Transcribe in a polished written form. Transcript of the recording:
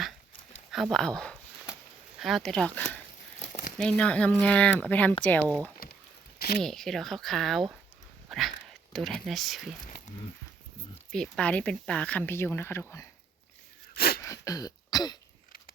เฮาบ่เอา เอาแต่ดอก น้อยๆงามๆเอาไปทำแจ่ว นี่คือดอกขาวๆนะตัวนั้นนะสิ ป่านี่เป็นป่าคำพยุงนะคะทุกคน เออ